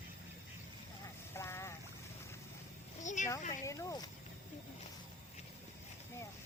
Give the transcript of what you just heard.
อาหารปลา นี่นะคะ น้องตรงนี้ลูก เนี่ย